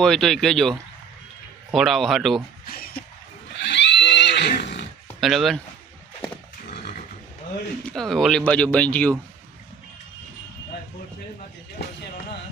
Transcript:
હોય તોય કહેજો ઘોડાઓ હાટું, બરાબર. ઓલી બાજુ બંધ થયું.